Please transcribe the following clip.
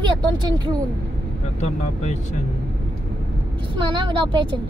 វាអត់ទាន់ចេញខ្លួន អត់ទាន់ដល់ពេលចេញ ស្មានណាវាដល់ពេលចេញ។